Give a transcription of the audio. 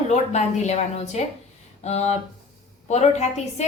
લોટ બાંધી લેવાનો છે. પરોઠાથી.